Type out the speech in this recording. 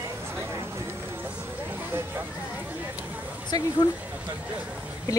Så gik hun.